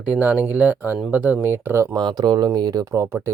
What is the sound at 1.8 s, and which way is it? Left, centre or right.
Speech, right.